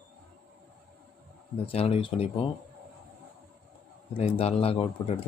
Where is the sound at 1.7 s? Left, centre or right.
Left.